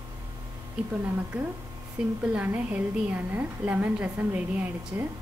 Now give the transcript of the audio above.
இப்போ நமக்கு சிம்பிளான ஹெல்தியான லெமன் ரசம் ரெடி ஆயிடுச்சு.